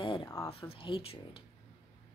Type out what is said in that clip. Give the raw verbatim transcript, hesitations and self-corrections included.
Fed off of hatred.